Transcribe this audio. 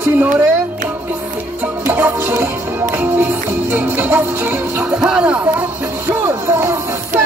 노래 하나, 둘, 셋.